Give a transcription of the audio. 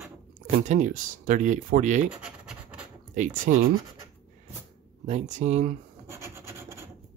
Continues. 38, 48, 18, 19,